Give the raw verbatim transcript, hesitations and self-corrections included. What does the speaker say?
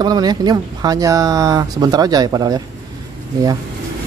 Teman-teman ya, ini hanya sebentar aja ya padahal ya. Ini ya.